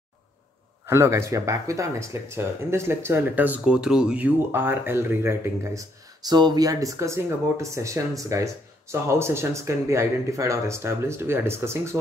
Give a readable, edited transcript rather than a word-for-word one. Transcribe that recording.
Hello guys, we are back with our next lecture. In this lecture, let us go through URL rewriting, guys. So we are discussing about sessions, guys. So how sessions can be identified or established, we are discussing. So